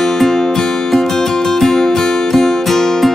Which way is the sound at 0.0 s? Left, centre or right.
Centre.